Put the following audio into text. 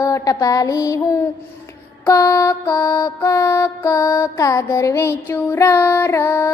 ટપાલી હું. ક ક ક ક કાગર વેચું, ર ર.